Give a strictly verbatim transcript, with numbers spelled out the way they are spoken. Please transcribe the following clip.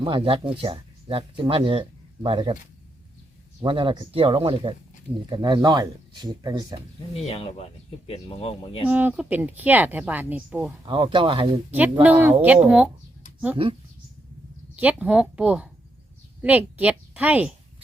มายักษ์นี่เสียยักษ์ที่มาเนี่ยบาดก็ วันนั้นก็เกี่ยวลงมานี่ก็นี่ก็น้อยๆฉีดไปนี่สั่น นี่หยังละบาดนี่คือเปลี่ยนมางอกมาแง่ เออก็เป็นเขี้ยแถบานนี่ปู เอาเจ้าว่าให้ เจ็ดหนึ่งเจ็ดหก หืม เจ็ดหกปู เลขเจ็ดไทย